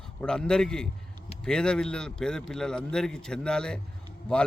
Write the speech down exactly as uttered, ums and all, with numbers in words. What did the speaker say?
ఇప్పుడు అందరికీ పేద పిల్లలు పేద పిల్లలందరికీ చెందాలి. వాళ్ళ.